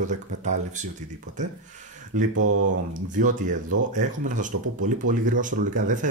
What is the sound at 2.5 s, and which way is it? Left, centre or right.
Speech, right.